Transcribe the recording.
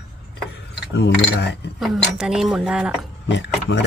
มันหมุนไม่ได้ แต่นี่หมุนได้ละ เนี่ยมันก็